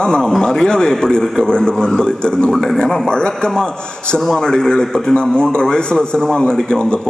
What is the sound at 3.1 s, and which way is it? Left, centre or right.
A man's voice, left.